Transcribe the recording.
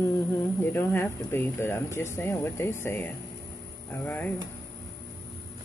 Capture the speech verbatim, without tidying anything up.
Mm-hmm. You don't have to be, but I'm just saying what they saying. All right.